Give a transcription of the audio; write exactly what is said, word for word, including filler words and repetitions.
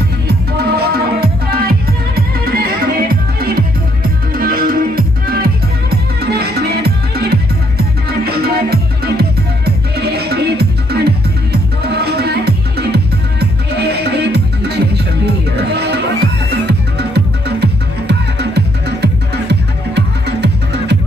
D J Shabir.